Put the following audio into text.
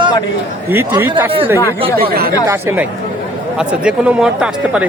Hit আসছে না, hit আসে নাই। আচ্ছা, যে কোনো মুহূর্তে আসতে পারে।